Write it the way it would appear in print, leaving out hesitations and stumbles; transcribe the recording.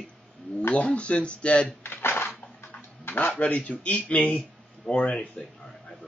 Long since dead, not ready to eat me or anything. All right, I have a